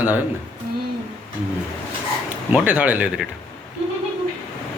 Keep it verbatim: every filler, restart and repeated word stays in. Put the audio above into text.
આવે એમ ને? હમ. મોટી થાળી લેવી રીટા.